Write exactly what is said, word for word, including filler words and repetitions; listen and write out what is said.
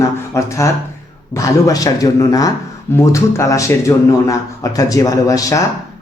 অর্থাৎ ভালোবাসার জন্য না, মধু তালাশের জন্য না, অর্থাৎ যে ভালোবাসা।